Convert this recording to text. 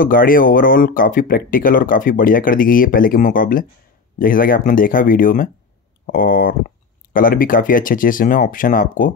तो गाड़ी ओवरऑल काफ़ी प्रैक्टिकल और काफ़ी बढ़िया कर दी गई है पहले के मुकाबले, जैसा कि आपने देखा वीडियो में। और कलर भी काफ़ी अच्छे अच्छे इसमें ऑप्शन आपको।